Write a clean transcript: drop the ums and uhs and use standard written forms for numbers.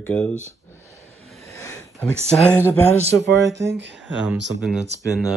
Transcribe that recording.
It goes. I'm excited about it so far, I think. Something that's been